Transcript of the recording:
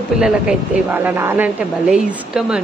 పిల్లలకైతే వాళ్ళ నాన్నంటే భలే ఇష్టం.